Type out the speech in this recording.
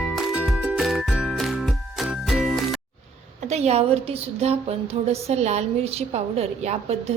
आता यावरती सुद्धा आपण थोडंसं लाल मिरची पावडर या पद्धतीने.